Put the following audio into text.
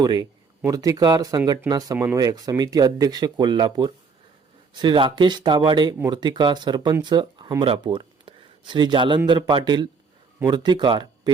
मूर्तिकार संघटना समन्वयक समिती अध्यक्ष कोल्हापूर, श्री राकेश ताबाडे मूर्तिकार सरपंच हमरापूर, श्री जालंधर पाटील मूर्तिकार.